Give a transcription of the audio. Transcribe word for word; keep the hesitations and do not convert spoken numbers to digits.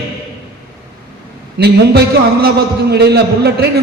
இன்னைக்கு மும்பைக்கும் அகமதாபாத்துக்கும் இடையில bullet train.